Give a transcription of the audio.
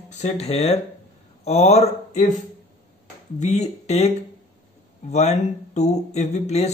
Sit here, or if we take 1, 2, if we place